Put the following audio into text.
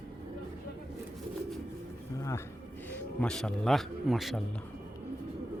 মাশাল্লাহ মাশাল্লাহ।